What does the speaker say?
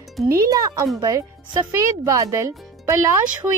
नीला अंबर, सफेद बादल, पलाश हुई।